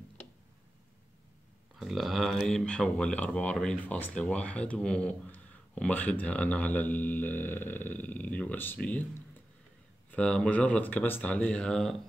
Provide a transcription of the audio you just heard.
هلا هاي محولة 44.1 وماخدها أنا على ال USB، فمجرد كبست عليها.